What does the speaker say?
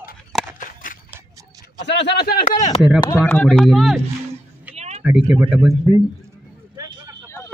சிறப்பான முறையில் அடிக்கப்பட்ட பந்து.